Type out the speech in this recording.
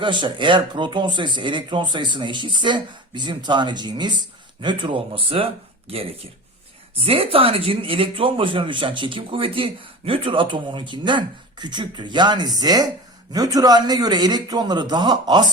Arkadaşlar, eğer proton sayısı elektron sayısına eşitse bizim taneciğimiz nötr olması gerekir. Z taneciğinin elektron başına düşen çekim kuvveti nötr atomununkinden küçüktür. Yani Z nötr haline göre elektronları daha az.